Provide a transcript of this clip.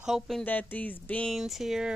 Hoping that these beans here